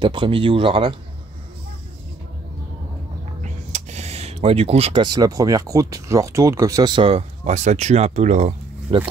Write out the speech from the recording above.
Après-midi au jardin. Ouais, du coup, je casse la première croûte, je retourne comme ça, ça tue un peu la